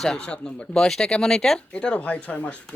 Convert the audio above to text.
7 নম্বর। বয়সটা কেমন এটার? এটারও ভাই 6 মাস।